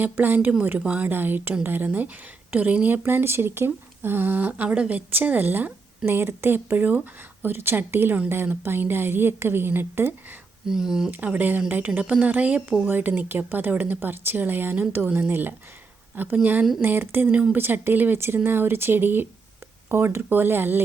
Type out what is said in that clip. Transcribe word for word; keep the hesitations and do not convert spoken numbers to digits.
പ്ലാന്റും ഒരുപാടായിട്ടുണ്ടായിരുന്നേ. Torenia plant ശരിക്കും അവിടെ വെച്ചതല്ല, നേരത്തെ എപ്പോഴോ ഒരു ചട്ടിയിലുണ്ടായിരുന്നു. അപ്പം അതിന്റെ അരിയൊക്കെ വീണിട്ട് അവിടെ ഉണ്ടായിട്ടുണ്ട്. അപ്പം നിറയെ പൂവായിട്ട് നിൽക്കും. അപ്പോൾ അതവിടെ നിന്ന് പറിച്ച് കളയാനും തോന്നുന്നില്ല. അപ്പം ഞാൻ നേരത്തെ ഇതിനു മുമ്പ് ചട്ടിയിൽ വെച്ചിരുന്ന ആ ഒരു ചെടി ഓർഡർ പോലെ അല്ല.